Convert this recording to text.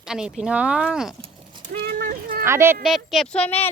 อันนี้พี่น้อง แม่มาหา อ่ะเด็ดเด็ดเก็บช่วยแม่